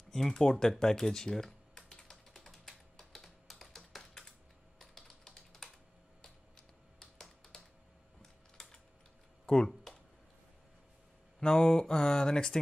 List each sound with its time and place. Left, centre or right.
0.1 s typing: centre
7.0 s computer keyboard: centre
8.2 s typing: centre
11.3 s speech: centre